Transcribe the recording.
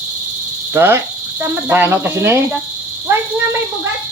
Te, tamad paano ta sini? Once nga may bugas.